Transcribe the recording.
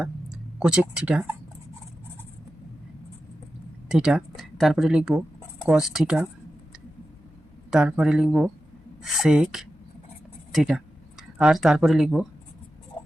Cosec theta theta, তারপরে লিখব cos theta, তারপরে লিখব সেক থিটা, আর তারপরে লিখব।